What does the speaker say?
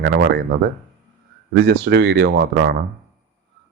അങ്ങനെ പറയുന്നത്. ഇത് ജസ്റ്റ് ഒരു വീഡിയോ മാത്രമാണ്.